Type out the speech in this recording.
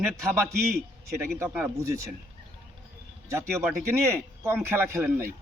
থাবা কি সেটা কিন্তু আপনারা বুঝেছেন। জাতীয় পার্টিকে নিয়ে কম খেলা খেলেন নাই।